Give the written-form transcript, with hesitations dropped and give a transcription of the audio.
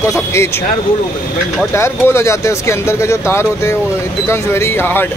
Because of age. Tyre गोल हो गए। और टायर गोल हो जाते हैं, उसके अंदर का जो तार होते हैं वो it becomes very hard.